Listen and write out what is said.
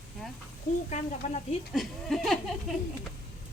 ฮะคู่กันกับวันอาทิตย์